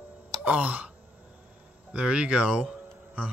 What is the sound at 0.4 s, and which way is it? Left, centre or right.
Music, centre.